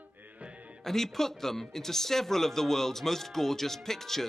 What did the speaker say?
And he put them into several of the world's most gorgeous pictures.